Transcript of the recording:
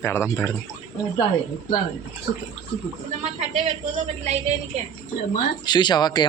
పెడదాం పెడదాం. చూసావా?